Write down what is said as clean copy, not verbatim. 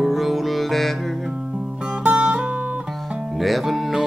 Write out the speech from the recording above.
Wrote a letter, never know.